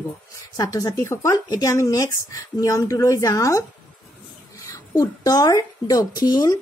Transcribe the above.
ছাত্ৰ ছাত্ৰীসকল, এতিয়া আমি নেক্সট নিয়মটোলৈ যাওঁ। উত্তৰ, দক্ষিণ।